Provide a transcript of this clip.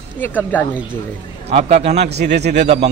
ये कब्जा नहीं दे रहे हैं। आपका कहना कि सीधे सीधे दबंग।